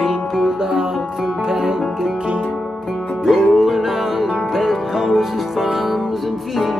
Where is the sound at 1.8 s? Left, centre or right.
Centre.